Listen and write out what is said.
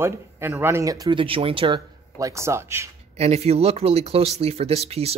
And running it through the jointer like such. And if you look really closely for this piece